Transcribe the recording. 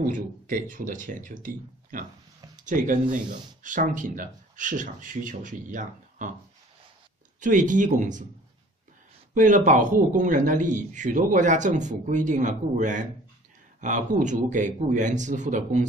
雇主给出的钱就低啊。这跟那个商品的市场需求是一样的啊。最低工资，为了保护工人的利益，许多国家政府规定了雇主给雇员支付的工。